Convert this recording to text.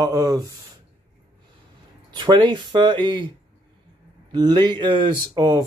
Of 20, 30 litres of